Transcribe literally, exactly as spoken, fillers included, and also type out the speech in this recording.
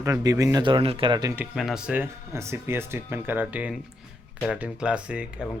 আপনার বিভিন্ন ধরনের ক্যারাটিন ট্রিটমেন্ট আছে, C P S treatment keratin, keratin classic এবং।